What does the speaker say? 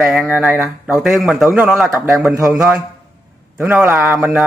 Đèn này nè, đầu tiên mình tưởng nó là cặp đèn bình thường thôi, tưởng đâu là mình.